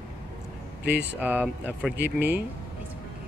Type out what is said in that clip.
Please forgive me. Please forgive.